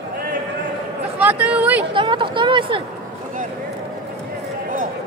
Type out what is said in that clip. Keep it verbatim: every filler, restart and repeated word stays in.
Захватывай! Тоқтама, тоқтамайсың.